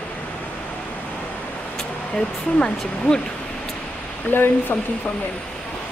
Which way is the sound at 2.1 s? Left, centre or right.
Centre.